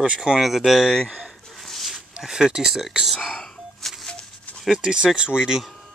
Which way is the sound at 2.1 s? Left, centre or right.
Centre.